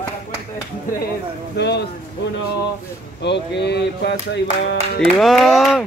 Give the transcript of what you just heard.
La cuenta de 3, 2, 1. Ok, pasa Iván. Iván.